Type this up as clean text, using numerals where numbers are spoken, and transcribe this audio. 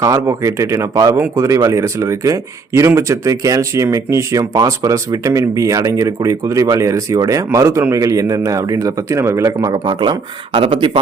Carbohydrate என பலவும் குதிரைவாலி அரிசியில் இருக்குது. இரும்பு சத்து, calcium, magnesium, phosphorus, vitamin B அடங்கியிருக்கக்கூடிய குதிரைவாலி அரிசியோடைய மருத்துவ நன்மைகள் என்னென்ன அப்படின்றத பற்றி நம்ம விளக்கமாக பார்க்கலாம். அதை பற்றி.